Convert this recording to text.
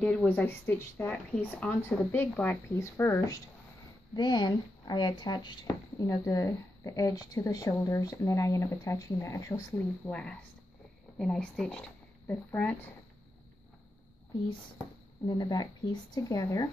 Did was I stitched that piece onto the big black piece first, then I attached, you know, the edge to the shoulders, and then I end up attaching the actual sleeve last. Then I stitched the front piece and then the back piece together.